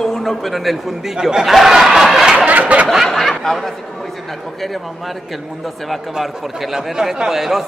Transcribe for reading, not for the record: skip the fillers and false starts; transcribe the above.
Uno, pero en el fundillo. Ahora sí, como dicen, a coger y a mamar, que el mundo se va a acabar, porque la verga es poderosa.